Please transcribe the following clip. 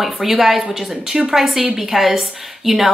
For you guys, which isn't too pricey because, you know,